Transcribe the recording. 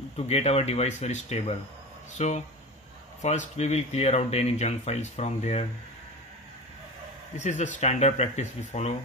to get our device very stable. So first we will clear out any junk files from there. This is the standard practice we follow.